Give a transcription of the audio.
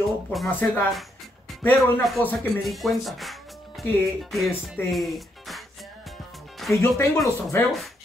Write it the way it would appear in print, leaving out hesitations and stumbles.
Por más edad, pero hay una cosa que me di cuenta, que yo tengo los trofeos.